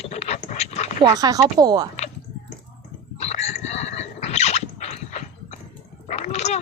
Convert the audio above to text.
หัวใครเขาโผล่อะ